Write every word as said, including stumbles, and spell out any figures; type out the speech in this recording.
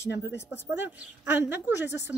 Nam tutaj pod spodem, a na górze został.